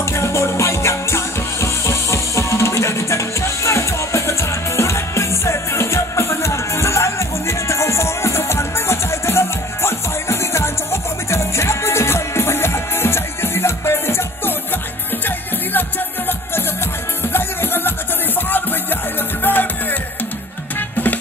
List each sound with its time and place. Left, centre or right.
0.0 s music: left
16.3 s music: left